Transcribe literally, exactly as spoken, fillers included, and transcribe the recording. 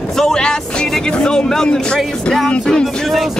So acid it gets so melted, trace down to the music.